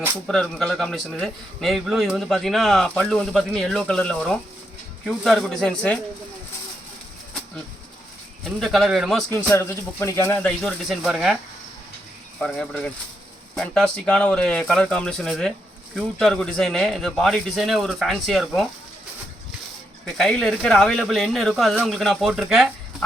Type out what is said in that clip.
சூப்பராக இருக்கும் colour combination இது. Navy blue. இது வந்து பார்த்தீங்கன்னா பல்லு வந்து பார்த்தீங்கன்னா எல்லோ கலரில் வரும். க்யூட்டாக இருக்கும் டிசைன்ஸு. எந்த கலர் வேணுமோ ஸ்க்ரீன்ஷாட் எடுத்து வச்சு புக் பண்ணிக்கோங்க. அந்த இது ஒரு டிசைன் பாருங்கள். பாருங்கள் எப்படி இருக்கு. ஃபேண்டாஸ்டிக்கான ஒரு கலர் காம்பினேஷன் இது. க்யூட்டாக இருக்கும் டிசைனு. இது பாடி டிசைனே ஒரு ஃபேன்சியாக இருக்கும். இப்போ கையில் இருக்கிற அவைலபிள் என்ன இருக்கோ அதுதான் உங்களுக்கு நான் போட்டிருக்கேன்.